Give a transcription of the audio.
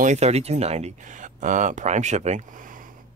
Only $32.90. Prime shipping.